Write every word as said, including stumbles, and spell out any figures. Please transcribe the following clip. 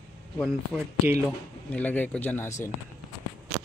one fourth kilo nilagay ko dyan asin.